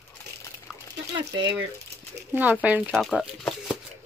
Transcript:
Not my favorite. I'm not a fan of chocolate.